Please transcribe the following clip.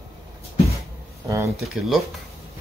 And take a look.